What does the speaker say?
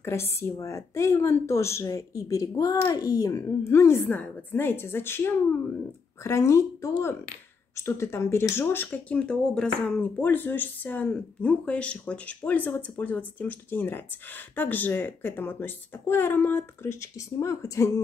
Красивая от Avon, тоже и берегла, и, ну, не знаю, вот знаете, зачем хранить то, что ты там бережешь каким-то образом, не пользуешься, нюхаешь и хочешь пользоваться тем, что тебе не нравится. Также к этому относится такой аромат, крышечки снимаю, хотя